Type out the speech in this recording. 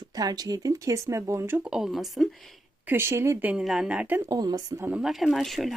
Tercih edin. Kesme boncuk olmasın. Köşeli denilenlerden olmasın hanımlar. Hemen şöyle.